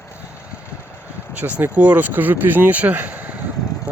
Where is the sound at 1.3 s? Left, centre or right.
Centre.